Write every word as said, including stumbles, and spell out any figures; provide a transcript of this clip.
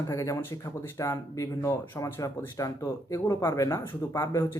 থাকে, যেমন শিক্ষা প্রতিষ্ঠান, বিভিন্ন সমাজসেবা প্রতিষ্ঠান, তো এগুলো পারবে না। শুধু পারবে হচ্ছে।